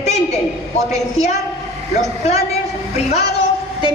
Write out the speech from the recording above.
Pretenden potenciar los planes privados de